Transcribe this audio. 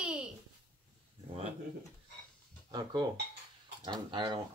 What? Oh, cool. I don't.